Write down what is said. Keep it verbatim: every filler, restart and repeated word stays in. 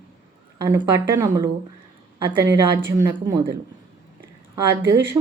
అను పట్టణములు అతని రాజ్యమునకు మొదలు. ఆ దేశం.